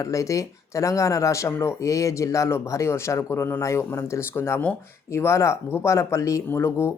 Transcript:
అట్లయితే తెలంగాణ రాష్ట్రంలో ఏ ఏ జిల్లాల్లో భారీ వర్షాలు కురవనున్నాయో మనం తెలుసుకుందాము. ఇవాళ భూపాలపల్లి, ములుగు,